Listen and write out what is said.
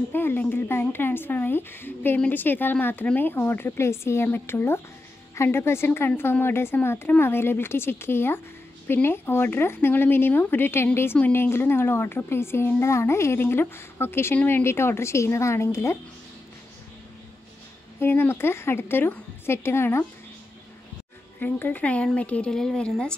പേ അല്ലെങ്കിൽ bank transfer വഴി payment ചെയ്താൽ മാത്രമേ ഓർഡർ പ്ലേസ് ചെയ്യാൻ പറ്റുള്ളൂ. 100% കൺഫേം ഓർഡേഴ്സ് മാത്രം അവൈലബിലിറ്റി ചെക്ക് ചെയ്യുക. പിന്നെ ഓർഡർ നിങ്ങൾ മിനിമം ഒരു 10 ഡേയ്സ് മുന്നെങ്കിലും നിങ്ങൾ ഓർഡർ പ്ലേസ് ചെയ്യേണ്ടതാണ്, ഏതെങ്കിലും ഒക്കേഷന് വേണ്ടിയിട്ട് ഓർഡർ ചെയ്യുന്നതാണെങ്കിൽ. ഇനി നമുക്ക് അടുത്തൊരു സെറ്റ് കാണാം. റിങ്കിൾ റയോൺ മെറ്റീരിയലിൽ വരുന്ന.